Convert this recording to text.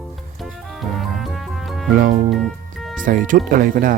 เราใส่ชุดอะไรก็ได้